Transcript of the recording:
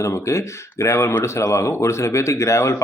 நமக்கு கிராவல் மட்டும் செலவாகும். ஒரு சில பேர்த்துக்கு கிராவல்.